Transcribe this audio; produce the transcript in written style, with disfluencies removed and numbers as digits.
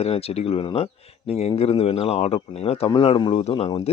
மாதிரியான செடிகள் வேணும்னா நீங்கள் எங்கேருந்து வேணாலும் ஆர்டர் பண்ணிங்கன்னா தமிழ்நாடு முழுவதும் நாங்கள் வந்து.